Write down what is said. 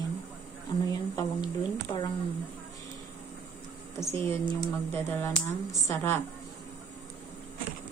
Ano yan tawag dun? Parang kasi yun yung magdadala ng sarap.